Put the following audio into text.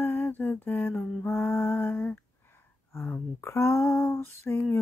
Wider than a mile, I'm crossing.